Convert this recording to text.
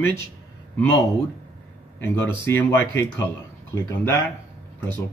Image mode and go to CMYK color. Click on that, press OK.